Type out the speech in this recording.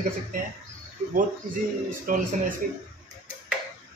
कर सकते हैं। तो बहुत ईजी इंस्टॉलेशन है इसकी।